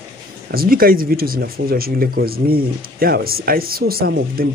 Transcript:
Na sijui kama hizi vitu zinafunzwa shule, 'cause me, yeah, I saw some of them.